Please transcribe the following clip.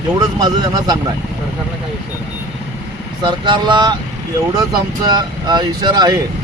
एवढंच माझं त्यांना सांगणं आहे. सरकारला काय इशारा? सरकारला एवढंच आमचा इशारा आहे.